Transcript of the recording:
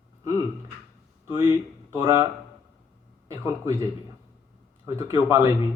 তুই তোরা এখন কই যাইবি? হয়তো কেউ পালাইবি।